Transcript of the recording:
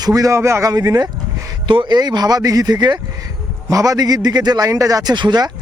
সুবিধা হবে আগামী দিনে। তো এই ভাবাদিঘি থেকে ভাবাদিঘির দিকে যে লাইনটা যাচ্ছে সোজা,